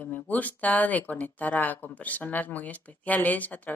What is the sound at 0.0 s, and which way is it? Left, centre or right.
Speech, left.